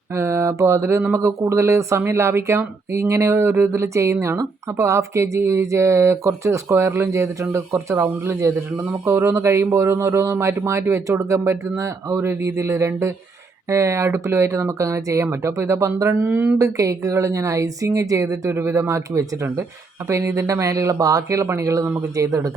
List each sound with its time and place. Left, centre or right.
0.1 s a sound: right
1.1 s speech: right
16.2 s speech: right
16.6 s speech: right